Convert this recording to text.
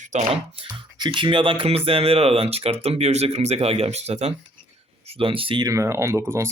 Tamam. Şu kimyadan kırmızı denemeleri aradan çıkarttım. Biyolojide kırmızıya kadar gelmiştim zaten. Şuradan işte 20, 19, 18.